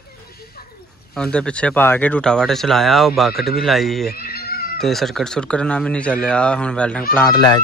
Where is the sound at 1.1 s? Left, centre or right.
Centre.